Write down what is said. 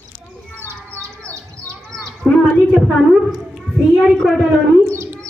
నేను మళ్ళీ చెప్తాను. శ్రీహరికోటలోని.